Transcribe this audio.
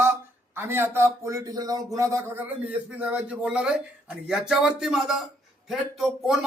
आम्ही आता police station जाऊन गुन्हा दाखल करणार. मी SP साहेबांशी बोलणार आहे आणि याच्यावरती माझा थेट तो कोण.